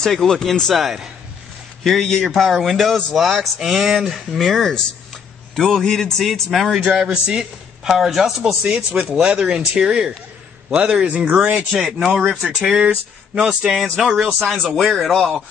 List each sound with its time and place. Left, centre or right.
0.0 s a man's voice: centre
6.8 s speech: right; by 8.5 s centre
8.6 s speech: right
11.7 s speech: centre
13.8 s a man's voice: centre